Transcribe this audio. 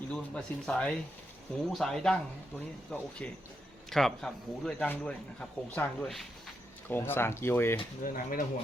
ดูบาซินสายหูสายดั้งตัวนี้ก็โอเค ครับ ครับหูด้วยดั้งด้วยนะครับโครงสร้างด้วย โครงสร้าง GOA เนื้อหนังไม่ต้องห่วง.